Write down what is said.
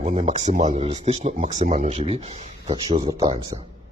Вони максимально реалістично, максимально живі. Так що звертаємося.